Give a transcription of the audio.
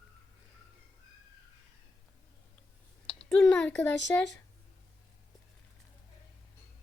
Durun arkadaşlar.